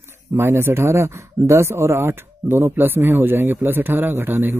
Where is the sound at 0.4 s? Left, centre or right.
Right.